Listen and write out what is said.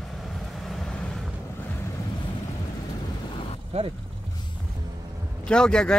क्या हो गया?